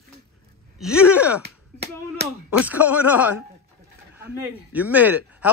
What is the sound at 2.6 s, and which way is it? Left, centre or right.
Speech, centre.